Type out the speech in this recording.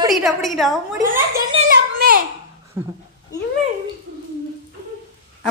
பிடிக்கிட்டா பிடிக்கிட்டா முடி. சொன்னல அப்பமே.